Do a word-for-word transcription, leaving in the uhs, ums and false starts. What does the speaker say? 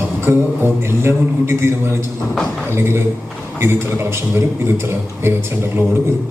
നമുക്ക് ഒ- എല്ലാം മുൻകൂട്ടി തീരുമാനിച്ചു, അല്ലെങ്കിൽ ഇത് ഇത്ര കളക്ഷൻ വരും, ഇത് ഇത്ര സെന്ററിൽ ഓടും, ഇത്.